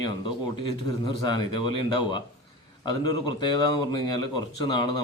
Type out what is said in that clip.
എന്തോ കോട്ട് ചെയ്തിട്ട് വരുന്ന ഒരു സാധനം ഇതേപോലെ ഉണ്ടാവുക. അതിന്റെ ഒരു പ്രത്യേകത എന്ന് പറഞ്ഞു കഴിഞ്ഞാൽ കുറച്ച് നാൾ.